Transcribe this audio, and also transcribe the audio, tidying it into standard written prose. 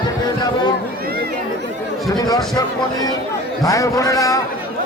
পেয়ে যাব। শুধু দর্শক মণি ভাই বোনেরা।